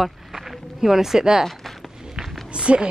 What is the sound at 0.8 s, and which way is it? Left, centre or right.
Speech, centre.